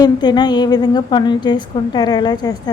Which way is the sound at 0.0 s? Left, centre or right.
Centre.